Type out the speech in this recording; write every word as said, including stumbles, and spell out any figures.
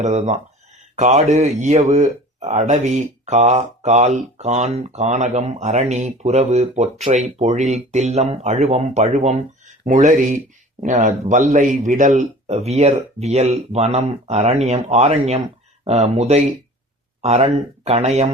தான். காடு, இயவு, அடவி, கா, கால், கான், கானகம், அரணி, புரவு, பொற்றை, பொழில், தில்லம், அழுவம், பழுவம், முளரி, வல்லை, விடல், வியர், வியல், வனம், அரண்யம், ஆரண்யம், முதை, அரண், கணையம்.